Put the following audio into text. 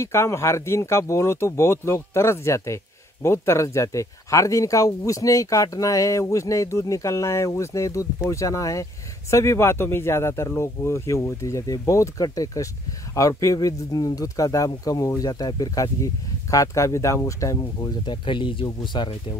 काम हर दिन का बोलो तो बहुत लोग तरस जाते हैं, बहुत तरस जाते हैं। हर दिन का उसने ही काटना है, उसने ही दूध निकालना है, उसने ही दूध पहुंचाना है, सभी बातों में ज़्यादातर लोग ये होते जाते हैं, बहुत कष्ट। और फिर भी दूध का दाम कम हो जाता है, फिर खाद का भी दाम उस टाइम हो जाता है, खली जो भूसा रहते हैं।